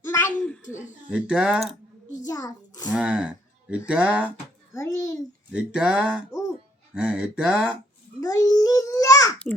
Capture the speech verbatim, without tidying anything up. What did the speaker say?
মান্টি। এটা? জিরাফ। হ্যাঁ, এটা? হরিণ। এটা? উ। হ্যাঁ, এটা? দলিলা।